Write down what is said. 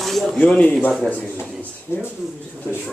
ዮኒ ባትሪ አስገዥልኝ እስኪ።